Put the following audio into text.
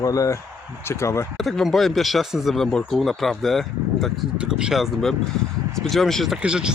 Ale ciekawe. Ja tak wam powiem, pierwszy raz jestem w Lęborku, naprawdę. Tak tylko przejazdem byłem. Spodziewałem się, że takie rzeczy